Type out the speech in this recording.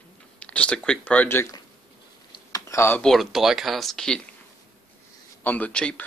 Just a quick project. I bought a diecast kit on the cheap.